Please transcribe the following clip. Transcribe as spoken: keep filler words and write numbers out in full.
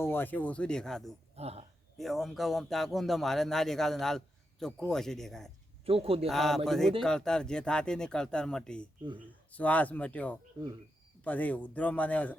ઓછે ઓછું દેખાતું. હા હા. એ ઓમ કે ઓમ તાકું ને તો મારે ના દેખાતું ને હાલ ચોખ્ખું ઓછે દેખાય. ચોખ્ખું દેખાવા હા, પછી માંડ્યું. કળતર જે થાતી ને કળતર મટી, હમ, શ્વાસ મટ્યો. હમ. પછી ઉધરો મને.